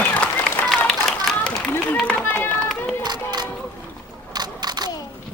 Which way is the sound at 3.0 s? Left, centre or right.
Right.